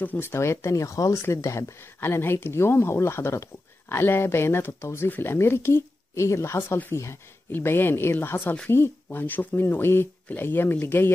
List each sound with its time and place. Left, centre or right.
0.2 s speech: left
1.3 s speech: left
2.0 s speech: left
7.5 s speech: left